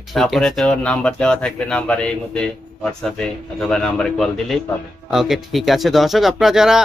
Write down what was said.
তারপরে তো নাম্বার দেওয়া থাকবে, নাম্বারে এই মধ্যে হোয়াটসঅ্যাপে অথবা নাম্বারে কল দিলেই পাবে। ওকে, ঠিক আছে। দর্শক, আপনারা যারা